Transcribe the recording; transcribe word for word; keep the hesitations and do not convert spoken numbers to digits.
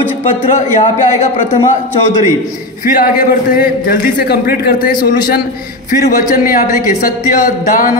पत्र यहाँ पे आएगा प्रथमा चौधरी। फिर आगे बढ़ते हैं, जल्दी से कंप्लीट करते हैं सॉल्यूशन। फिर वचन में यहाँ पे देखिए सत्य, दान।